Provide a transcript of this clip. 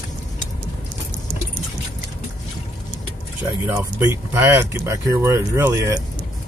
Try to get off the beaten path, get back here where it's really at.